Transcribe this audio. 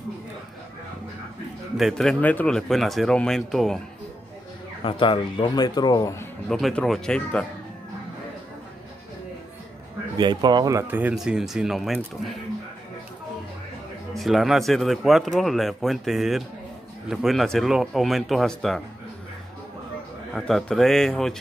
De 3 metros le pueden hacer aumento hasta el 2 metros, 2 metros 80. De ahí para abajo la tejen sin aumento. Si la van a hacer de 4, le pueden tejer, le pueden hacer los aumentos hasta 3,80.